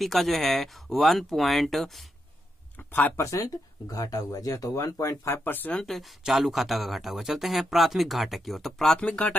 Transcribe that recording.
का जो है 1.5% घाटा हुआ है। जी हाँ, तो 1.5% चालू खाता का घाटा हुआ। चलते हैं प्राथमिक घाटा की ओर। तो प्राथमिक घाटा।